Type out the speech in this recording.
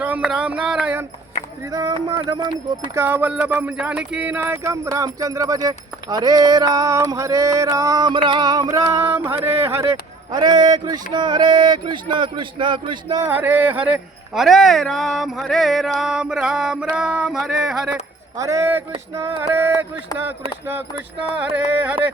Ram Narayan Shriram माधवम गोपिका वल्लभम जानकी नायकम रामचंद्र भजे. हरे राम हरे राम राम राम हरे हरे, हरे कृष्ण हरे कृष्ण कृष्ण कृष्ण हरे हरे, हरे राम हरे राम राम राम हरे हरे, हरे कृष्ण हरे कृष्ण कृष्ण कृष्ण हरे हरे.